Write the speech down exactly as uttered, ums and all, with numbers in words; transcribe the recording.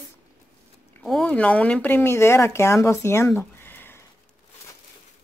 Uy, no, una imprimidera que ando haciendo.